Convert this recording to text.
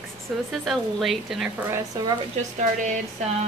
So this is a late dinner for us. So Robert just started some